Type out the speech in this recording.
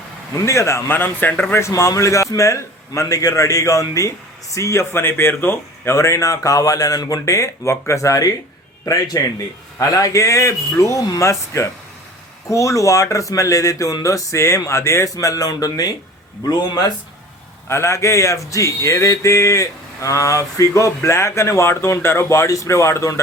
ఉంది కదా. మనం సెంటర్ ఫ్రెష్ మామూలుగా స్మెల్ మన దగ్గర రెడీగా ఉంది సిఎఫ్ అనే పేరుతో. ఎవరైనా కావాలి అని అనుకుంటే ఒక్కసారి ట్రై చేయండి. అలాగే blue musk cool water smell ఏదైతే ఉందో సేమ్ అదే స్మెల్లో ఉంటుంది బ్లూ మస్క్. అలాగే ఎఫ్జి ఏదైతే ఫిగో బ్లాక్ అని వాడుతూ ఉంటారో, బాడీ స్ప్రే వాడుతూ ఉంటారు.